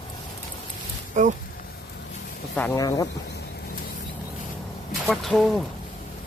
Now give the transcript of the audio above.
เอา ประสานงานครับ วัดโท